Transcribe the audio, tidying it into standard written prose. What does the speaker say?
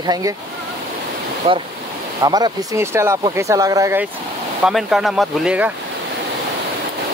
दिखाएंगे। पर हमारा फिशिंग स्टाइल आपको कैसा लग रहा है गाइस, कमेंट करना मत भूलिएगा।